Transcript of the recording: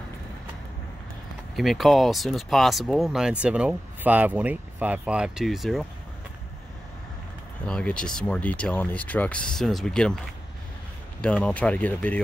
Give me a call as soon as possible, 970-518-5520. And I'll get you some more detail on these trucks as soon as we get them done. I'll try to get a video.